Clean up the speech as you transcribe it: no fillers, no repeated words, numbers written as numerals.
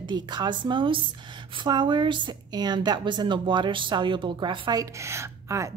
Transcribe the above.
The Cosmos flowers, and that was in the water-soluble graphite.